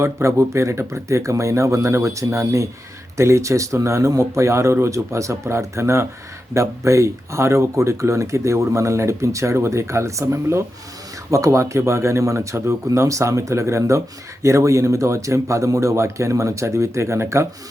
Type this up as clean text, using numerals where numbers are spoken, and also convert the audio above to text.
ప్రభు పేరిట ప్రత్యేకమైన వందన వచనాన్ని తెలియచేస్తున్నాను. 36వ రోజు ఉపవాస ప్రార్థన 76వ కోడికలోనికి దేవుడు మనల్ని నడిపించాడు. ఉదయకాల సమయంలో ఒక వాక్య భాగాన్ని మనం చదువుకుందాం. సామెతల గ్రంథం 28వ అధ్యాయం 13వ వాక్యాన్ని మనం చదివితే గనక,